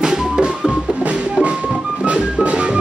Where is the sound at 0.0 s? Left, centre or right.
Right.